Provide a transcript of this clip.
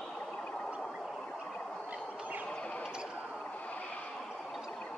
(no speech)